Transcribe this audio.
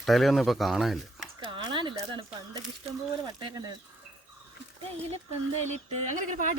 വട്ടയിലൊന്നും ഇപ്പൊ കാണാനില്ല. കാണാനില്ല, അതാണ്. പണ്ടൊക്കെ ഇഷ്ടം പോലെ വട്ടയൊക്കെ ഉണ്ടായിരുന്നു. വട്ടയില പന്തലിട്ട് അങ്ങനെ ഒരു പാട്ട്.